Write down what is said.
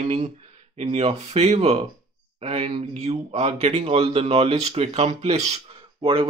In your favor, and you are getting all the knowledge to accomplish whatever.